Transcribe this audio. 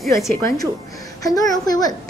热切关注。很多人会问。